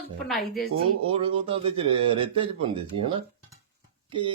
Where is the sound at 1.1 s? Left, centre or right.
Right.